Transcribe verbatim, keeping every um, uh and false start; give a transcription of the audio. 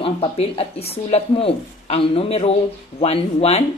Ang papel at isulat mo ang numero one one.